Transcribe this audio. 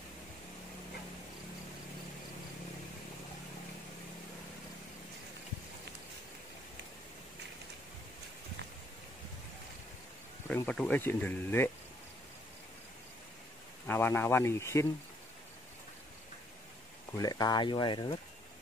Pring pethuke jek ndelik. Awan-awan isin. Golek kayu ae, Lur.